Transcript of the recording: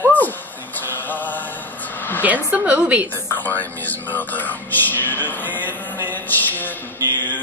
Woo! Getting some movies. The crime is murder.